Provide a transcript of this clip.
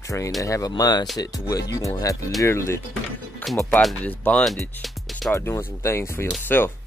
Train and have a mindset to where you gonna have to literally come up out of this bondage and start doing some things for yourself.